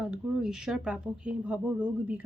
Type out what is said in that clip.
সদ্গুরু ঈশ্বর প্রাপক হে ভব রোগ।